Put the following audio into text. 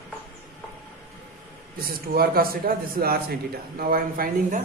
This is 2r cos theta, this is r sin theta. Now I am finding the